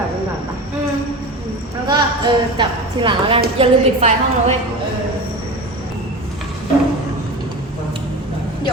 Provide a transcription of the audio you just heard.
ลับกันก่อนปะ อืม แล้วก็เออกลับทีหลังแล้วกัน อย่าลืมปิดไฟห้องนะเว้ย เดี๋ยว